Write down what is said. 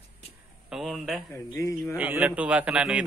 ᱱᱚᱰᱮ ᱤᱧ ᱞᱟᱹᱴᱩ ᱵᱟ ᱠᱟᱱᱟᱭ ᱱᱩᱭ ᱫᱚ᱾